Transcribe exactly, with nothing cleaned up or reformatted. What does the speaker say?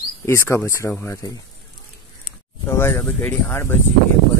इसका बछड़ा हुआ था ये। तो गाइस अभी घड़ी आठ बज चुकी है। पर।